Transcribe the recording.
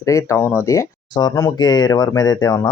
Town అది. Swarnamukhi river మీద అయితే ఉన్నాం.